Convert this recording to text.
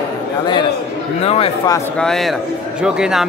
Galera, não é fácil, galera. Joguei na